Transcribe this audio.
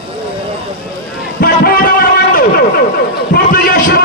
13వ round పూర్తి చేసిన.